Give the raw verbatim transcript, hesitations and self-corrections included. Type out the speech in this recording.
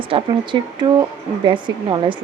আপনার হচ্ছে একটু বেসিক নলেজ।